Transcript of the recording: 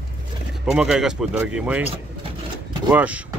Помогай Господь, дорогие мои. Ваш